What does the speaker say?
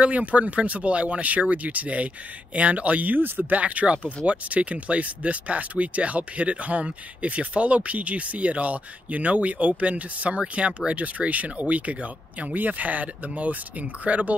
Really important principle I want to share with you today, and I'll use the backdrop of what's taken place this past week to help hit it home. If you follow PGC at all, you know we opened summer camp registration a week ago, and we have had the most incredible